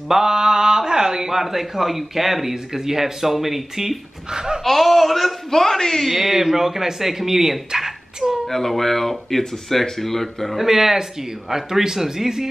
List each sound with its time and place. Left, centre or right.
0.1 s mantra: right
1.3 s speech: centre
4.3 s speech: right
4.6 s speech: centre
5.5 s speech: centre
6.0 s speech: centre
8.5 s speech: centre
10.6 s speech: centre